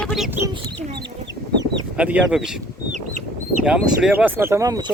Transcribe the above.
Bırakayım şu çimenleri. Hadi gel babişim. Yağmur, şuraya basma, tamam mı? Çok